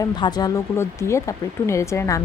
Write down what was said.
ভাজা আলুগুলো দিয়ে তারপর একটু নেড়েচেড়ে নামিয়ে।